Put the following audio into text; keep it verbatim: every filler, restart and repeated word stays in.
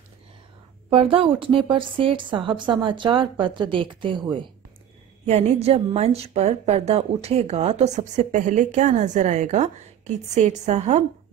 पर्दा उठने पर सेठ साहब समाचार पत्र देखते हुए, यानी जब मंच पर पर्दा उठेगा तो सबसे पहले क्या नजर आएगा कि सेठ साहब।